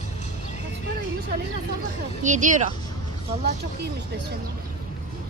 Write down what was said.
Kaç paraymış Aleyna, sor bakalım. 7 euro. Vallahi çok iyiymiş be senin.